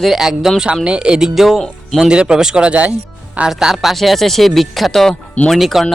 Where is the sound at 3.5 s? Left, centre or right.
Centre.